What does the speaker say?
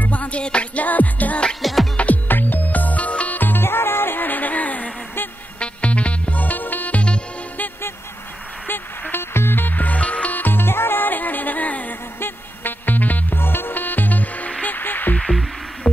Wanted was love, love, love. Da da da da da. Da da da da da.